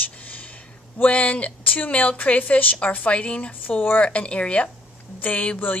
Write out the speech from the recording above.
When two male crayfish are fighting for an area, they will